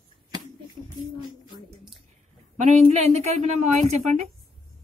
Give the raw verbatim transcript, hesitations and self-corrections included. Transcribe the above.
మనం ఇందులో ఎందుకు కలిపినాము ఆయిల్ చెప్పండి?